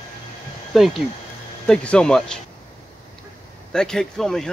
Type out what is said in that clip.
Thank you. Thank you so much. That cake filled me